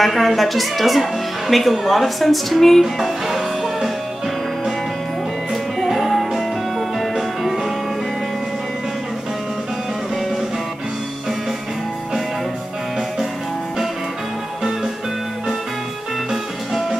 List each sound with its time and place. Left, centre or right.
0.0 s speech: centre
5.5 s music: centre